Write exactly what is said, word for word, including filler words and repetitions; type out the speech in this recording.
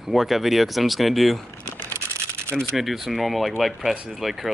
Workout video because I'm just gonna do I'm just gonna do some normal like leg presses, leg curls.